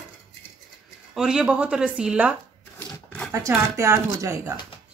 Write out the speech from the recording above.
और ये बहुत रसीला अचार तैयार हो जाएगा।